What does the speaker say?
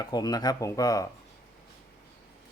คมนะครับ ผมก็